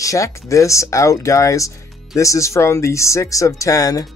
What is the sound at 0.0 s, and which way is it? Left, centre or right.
Speech, left.